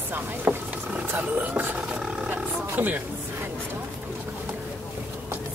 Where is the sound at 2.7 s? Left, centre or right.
Right.